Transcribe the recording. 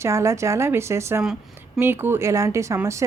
చాలా చాలా విశేషం. మీకు ఎలాంటి సమస్య